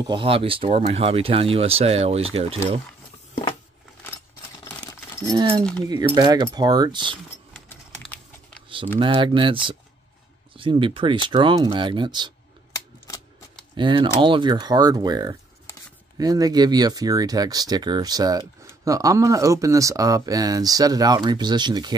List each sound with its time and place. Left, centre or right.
0.0 s speech: centre
5.2 s speech: centre
7.5 s a sound: centre
8.6 s typing: right
9.0 s speech: centre
12.7 s camera: centre
13.7 s speech: centre